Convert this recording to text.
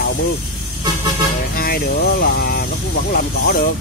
Đào mương. Rồi hai nữa là nó cũng vẫn làm cỏ được.